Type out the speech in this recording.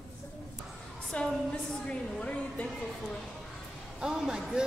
So, Mrs. Green, what are you thankful for? Oh my goodness.